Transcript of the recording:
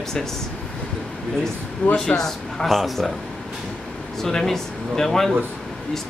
Abscess. Which is pus inside. So that means that one is.